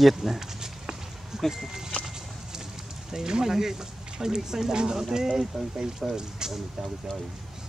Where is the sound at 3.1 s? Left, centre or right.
Centre.